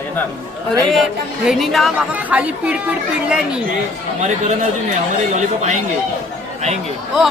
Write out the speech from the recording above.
अरे, हेनी ना माका खाली पीड पीड पिडल्यानी. हमारे करण अर्जुन है, हमारे लॉलीपॉप आएंगे आएंगे. ओ.